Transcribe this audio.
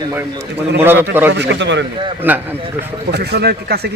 মানে মোনাজাত করার জন্য। করতে পারেননি? না, আমি প্রশাসনের কাছে।